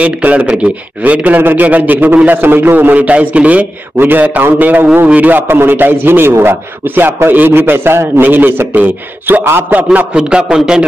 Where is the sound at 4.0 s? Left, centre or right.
Right.